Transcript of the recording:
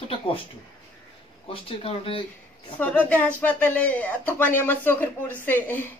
কতটা কষ্টের কারণে সরদে হাসপাতালে এত পানি আমার চোখের পড়ছে।